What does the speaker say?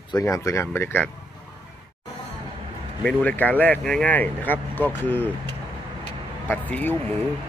สวยงามสวยงามบรรยากาศ เมนูรายการแรกง่าย ๆนะครับ ก็คือ ผัดซีอิ๊วหมู